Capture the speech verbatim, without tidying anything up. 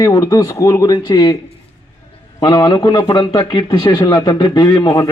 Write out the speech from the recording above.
Urdu school గురించి మనం అనుకున్నప్పుడంతా కీర్తిశేషులు నా తండ్రి బివి మోహన్.